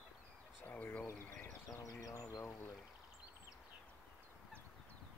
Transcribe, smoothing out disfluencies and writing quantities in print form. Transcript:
That's how we're rolling, mate. That's how we are rolling.